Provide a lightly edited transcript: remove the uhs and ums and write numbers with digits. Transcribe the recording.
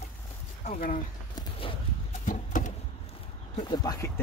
I'm going to put the bucket down.